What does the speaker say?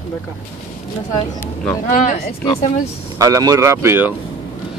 No sabes. No. Ah, es que estamos. Habla muy rápido.